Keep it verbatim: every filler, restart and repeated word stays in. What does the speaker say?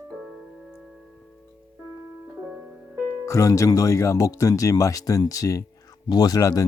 그런즉 너희가 먹든지 마시든지 무엇을 하든지.